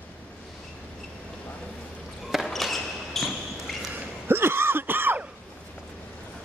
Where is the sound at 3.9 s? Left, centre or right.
Right.